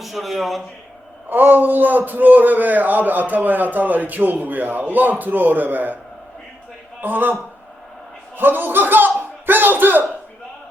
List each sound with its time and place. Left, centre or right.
0.0 s speech: centre
1.3 s a man's voice: right
7.0 s a man's voice: right
8.4 s speech: right